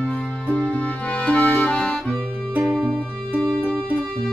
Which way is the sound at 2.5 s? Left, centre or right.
Right.